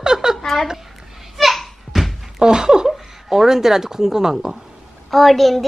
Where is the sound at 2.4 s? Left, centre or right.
Centre.